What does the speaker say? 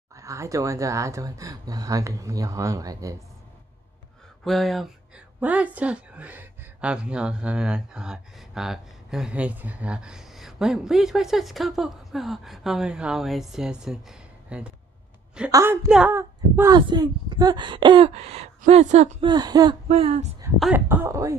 I don't know how I can be on like this. William, what's up? Wait, what's this couple? Always and I'm not watching if what's up my wells. I always.